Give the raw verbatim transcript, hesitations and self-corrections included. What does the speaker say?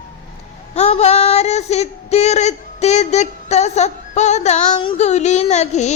അപാരസിദ്ധിഋത്തിദിക്ത സത്പദാങ്കുലിനഖി.